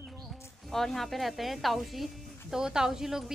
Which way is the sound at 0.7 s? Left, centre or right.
Centre.